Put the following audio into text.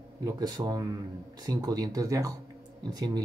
Lo que son 5 dientes de ajo en 100